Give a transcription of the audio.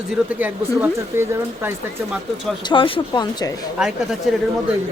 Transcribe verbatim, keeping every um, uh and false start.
Zero থেকে এক বছর বাচ্চা পেয়ে যাবেন, প্রাইস থাকছে মাত্র ছয়শো। ছয়শো পঞ্চাশ। আরেকটা থাকছে রেডের মধ্যে।